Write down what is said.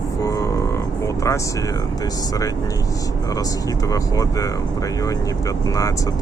По трасі десь середній розхід виходить в районі 15.